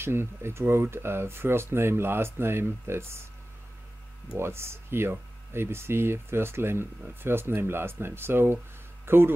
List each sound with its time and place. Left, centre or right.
0.0 s speech: right
4.4 s speech: right